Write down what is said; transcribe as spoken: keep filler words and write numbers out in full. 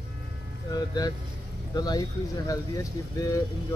Uh, that the life is healthiest if they enjoy.